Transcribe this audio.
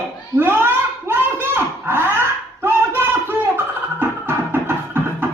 હે, એવું છે? હા. તો હું ક્યારે છું?